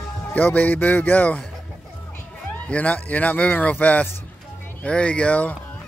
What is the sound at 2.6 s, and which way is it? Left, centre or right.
Speech, left.